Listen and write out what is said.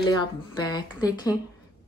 पहले आप बैक देखें।